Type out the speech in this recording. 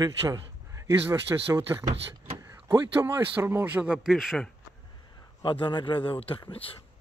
Priča, izveštaj sa utakmice. Koji to majstor može da piše, a da ne gleda utakmicu?